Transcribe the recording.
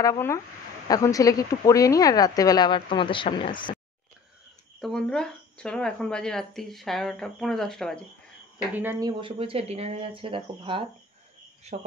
বাড়াবো না, এখন ছেলেকে একটু পড়িয়ে নিই, আর রাত্রেবেলা আবার তোমাদের সামনে আসছে। তো বন্ধুরা চলো, এখন বাজে রাত্রি 9:30, 9:45 বাজে। তো ডিনার নিয়ে বসে পড়েছি। আর ডিনারে আছে দেখো ভাত, সকাল।